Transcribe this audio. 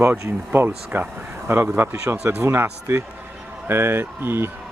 Wodzin, Polska, rok 2012 i